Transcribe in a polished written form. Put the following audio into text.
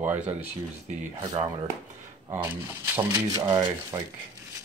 Otherwise, I just use the hygrometer. Some of these I like.